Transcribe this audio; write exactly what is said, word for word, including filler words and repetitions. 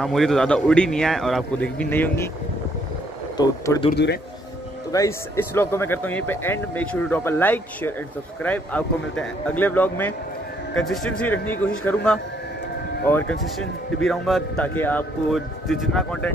हो रही तो ज़्यादा उड़ी नहीं है और आपको दिख भी नहीं होंगी, तो थोड़ी दूर दूर है। तो गाइस इस व्लॉग को मैं करता हूँ यहीं पे end. Make sure to drop a like, share and subscribe. आपको मिलते हैं अगले व्लॉग में। कंसिस्टेंसी रखने की कोशिश करूँगा और कंसिस्टेंट भी रहूँगा ताकि आपको जितना कंटेंट।